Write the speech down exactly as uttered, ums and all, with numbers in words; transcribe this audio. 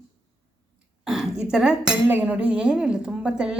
ಈ ಥರ ತೆಳ್ಳಗೆ ನೋಡಿ, ಏನಿಲ್ಲ, ತುಂಬ ತೆಳ್ಳ.